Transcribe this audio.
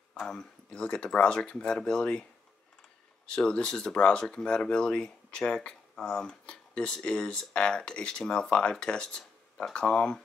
You look at the browser compatibility. So this is the browser compatibility check. This is at html5test.com.